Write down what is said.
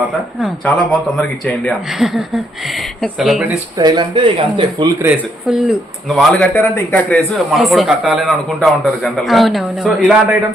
చాలా బాగుంది, తొందరగా ఇచ్చేయండి అన్న. సెలబ్రిటీ స్టైల్ అంటే ఇక అంతే, full craze. Full. ఇంకా వాళ్ళు కట్టారంటే ఇంకా క్రేజ్, మనం కూడా కట్టాలి అని అనుకుంటా ఉంటారు జనరల్ గా. సో ఇలాంటి ఐటమ్స్.